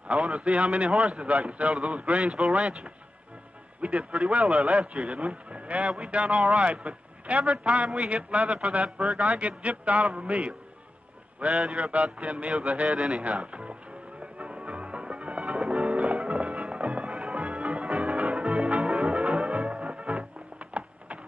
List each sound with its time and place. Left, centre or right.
0.3 s speech: right
0.7 s speech: centre
10.0 s a man's voice: centre
11.6 s mantra: centre
11.9 s speech: right
14.4 s music: right
18.5 s music: centre; by 21.2 s right